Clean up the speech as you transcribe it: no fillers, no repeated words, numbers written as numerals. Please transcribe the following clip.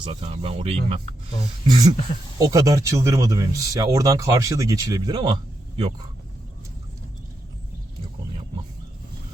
Zaten abi, ben oraya inmem. Tamam. O kadar çıldırmadım henüz. Ya oradan karşıya da geçilebilir ama yok. Yok, onu yapmam.